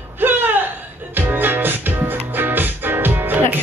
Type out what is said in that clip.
Okay.